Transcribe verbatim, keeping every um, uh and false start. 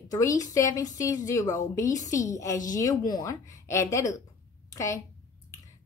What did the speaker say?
three seven six zero B C as year one. Add that up, okay?